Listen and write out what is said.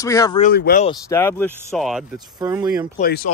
We have really well established sod that's firmly in place.